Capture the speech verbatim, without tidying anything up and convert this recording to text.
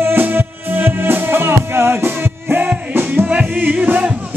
Come on, guys. Hey, baby.